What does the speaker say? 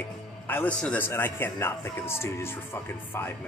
I listen to this and I can't not think of the Stooges for fucking 5 minutes.